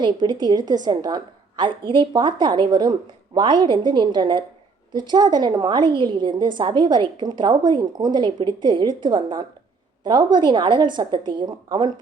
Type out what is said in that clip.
பிடித்து இழுத்து சென்றான். இதை பார்த்த அனைவரும் வாயடைந்து நின்றனர். துச்சாதனன் மாளிகையில் இருந்து சபை வரைக்கும் திரௌபதியின் கூந்தலை பிடித்து இழுத்து வந்தான். திரௌபதியின் அலறல் சத்தத்தையும் அவன்